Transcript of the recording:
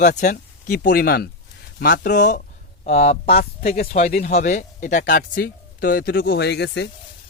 পাচ্ছেন কি পরিমাণ, মাত্র 5 থেকে 6 দিন হবে এটা কাটছি, তো এতটুকু হয়ে গেছে।